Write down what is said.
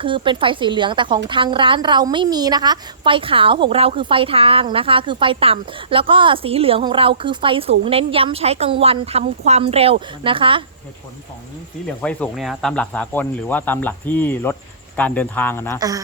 คือเป็นไฟสีเหลืองแต่ของทางร้านเราไม่มีนะคะ ไฟขาวของเราคือไฟทางนะคะ คือไฟต่ำแล้วก็สีเหลืองของเราคือไฟสูงเน้นย้ำใช้กลางวันทำความเร็วนะคะ เหตุผลของสีเหลืองไฟสูงเนี่ยฮะตามหลักสากลหรือว่าตามหลักที่รถการเดินทางอะนะ